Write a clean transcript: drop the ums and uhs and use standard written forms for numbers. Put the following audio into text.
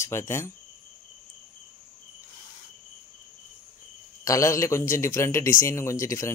பார்த்தேன். கலர்லேயே கொஞ்சம் டிஃப்ரெண்ட்டு, டிசைனும் கொஞ்சம் டிஃப்ரெண்ட்.